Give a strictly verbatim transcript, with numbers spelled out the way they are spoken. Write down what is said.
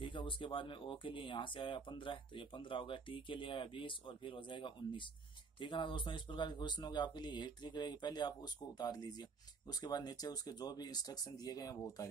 ठीक है। उसके बाद में ओ के लिए यहाँ से आया पंद्रह, तो ये पंद्रह हो गया, टी के लिए आया बीस और फिर हो जाएगा उन्नीस, ठीक है ना दोस्तों। इस प्रकार के क्वेश्चन हो गए, आपके लिए यही ट्रिक रहेगी, पहले आप उसको उतार लीजिए, उसके बाद नीचे उसके जो भी इंस्ट्रक्शन दिए गए हैं वो उतारिए।